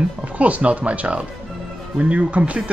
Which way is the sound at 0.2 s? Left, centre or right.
Right.